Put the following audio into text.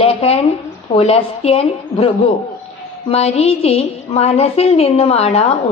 കലഹൻ, പുലസ്ത്യൻ, ഭൃഗു. മരീചി മനസ്സിൽ നിന്നുമാണ്.